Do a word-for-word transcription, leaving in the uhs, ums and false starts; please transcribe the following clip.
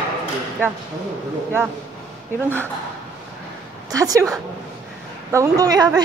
야, 야, 일어나. 자지 마. 나 운동해야 돼.